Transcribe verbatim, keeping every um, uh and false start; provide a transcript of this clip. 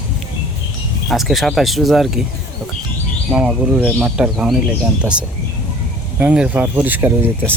আজকে সাতাশ রোজা আর কি। মামা গরুরে মাঠটার খাওয়ানি লেগে আনতেছে, গাঙ্গের পাড় পরিষ্কার হয়ে যেতেছে।